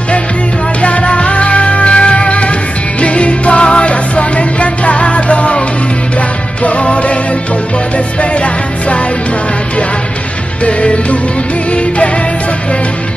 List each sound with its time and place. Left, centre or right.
0.8 s music: left
6.6 s music: left
8.2 s music: left
10.6 s music: left